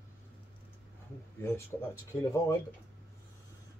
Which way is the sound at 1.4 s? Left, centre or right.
Centre.